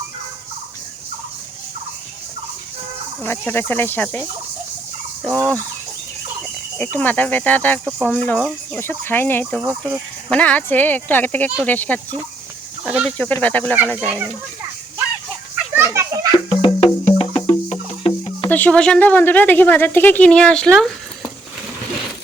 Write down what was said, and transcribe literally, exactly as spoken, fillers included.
আমার ছোটো ছেলের সাথে। তো একটু মাথা ব্যথাটা একটু কমলো, ওষুধ খাই নাই, তবুও একটু মানে আছে, একটু আগে থেকে একটু রেস্ট খাচ্ছি, আর কিন্তু চোখের ব্যথাগুলো এখনো যায়নি। তো শুভ সন্ধ্যা বন্ধুরা, দেখি বাজার থেকে কি নিয়ে আসলো।